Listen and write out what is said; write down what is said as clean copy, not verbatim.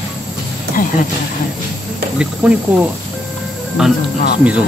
で、ここにこう溝が。